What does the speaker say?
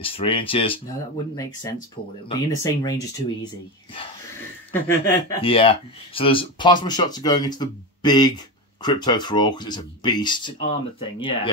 is 3 inches. No, that wouldn't make sense, Paul. It would be in the same range as too easy. Yeah. So there's plasma shots are going into the big Cryptothrall because it's a beast. An armor thing, yeah.